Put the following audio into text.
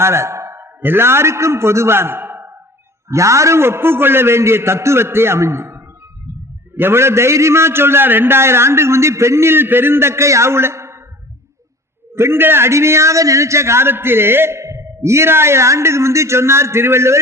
எல்லாருக்கும் பொதுவான, யாரும் ஒப்புக்கொள்ள வேண்டிய தத்துவத்தை அமைஞ்சு எவ்வளவு தைரியமா சொல்றார். 2000 ஆண்டுக்கு முந்தி பெண்ணில் பெருந்தக்கை ஆவுல, பெண்களை அடிமையாக நினைச்ச காலத்திலே 2000 ஆண்டுக்கு முந்தி சொன்னார் திருவள்ளுவர்.